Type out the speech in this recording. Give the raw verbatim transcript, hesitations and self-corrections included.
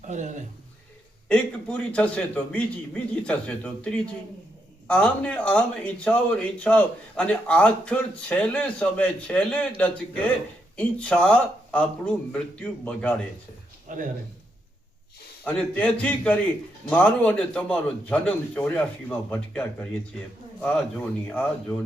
અરે અરે. એક પૂરી થશે તો બીજી, બીજી થશે તો ત્રીજી, આમ ને આમ ઈચ્છાઓ ને ઈચ્છાઓ, અને આખર છેલ્લે સમય, છેલ્લે ડચકે ઈચ્છા આપણું મૃત્યુ બગાડે છે. અરે અરે. અને તેથી કરી મારો અને તમારો જન્મ ચોર્યાસીમાં ભટક્યા કરીએ છીએ, આ જોની, આ જોની.